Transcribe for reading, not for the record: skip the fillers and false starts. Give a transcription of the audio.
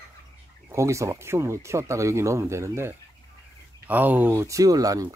거기서 막 키웠다가 여기 넣으면 되는데, 아우, 지을라니까.